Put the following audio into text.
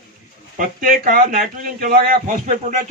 पत्ते का नाइट्रोजन चला गया, फॉस्फेट पोटाश।